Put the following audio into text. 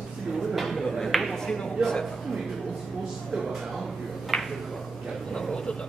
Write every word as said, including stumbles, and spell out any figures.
いや、性能もクソやった。いや、なんかもうちょっと。